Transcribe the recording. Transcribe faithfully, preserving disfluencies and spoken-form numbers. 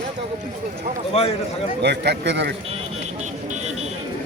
Tight করে ধরিস।